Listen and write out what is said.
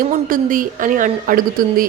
ఏముంటుంది అని అడుగుతుంది.